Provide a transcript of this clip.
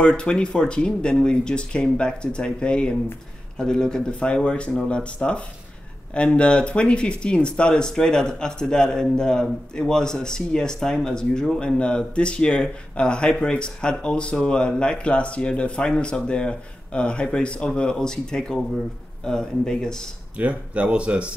For 2014, then we just came back to Taipei and had a look at the fireworks and all that stuff. And 2015 started straight after that, and it was a CES time as usual. And this year, HyperX had also, like last year, the finals of their HyperX over OC Takeover in Vegas. Yeah, that was a